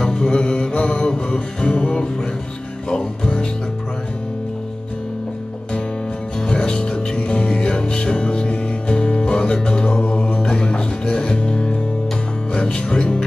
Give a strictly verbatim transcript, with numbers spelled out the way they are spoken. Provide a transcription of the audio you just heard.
Comfort of a few old friends long past their prime. Pass the tea and sympathy, for the good old days are dead. Let's drink.